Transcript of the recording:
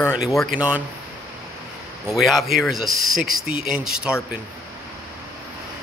Currently working on. What we have here is a 60-inch tarpon.